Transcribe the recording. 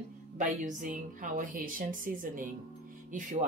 by using our Haitian seasoning. If you